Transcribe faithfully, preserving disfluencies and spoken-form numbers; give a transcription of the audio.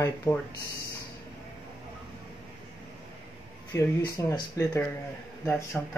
Ports. If you're using a splitter, that sometimes.